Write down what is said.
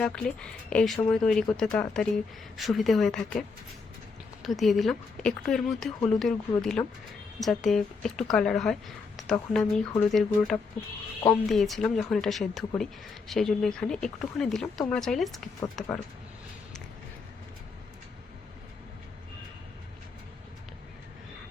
রাখলে এই সময় তৈরি করতে তাড়াতাড়ি সুবিধে হয়ে থাকে। তো দিয়ে দিলাম একটু, এর মধ্যে হলুদের গুঁড়ো দিলাম যাতে একটু কালার হয়। তো তখন আমি হলুদের গুঁড়োটা কম দিয়েছিলাম যখন এটা সেদ্ধ করি, সেই জন্য এখানে একটুখানি দিলাম। তোমরা চাইলে স্কিপ করতে পারো।